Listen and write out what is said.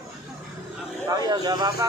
Tapi ya nggak apa-apa.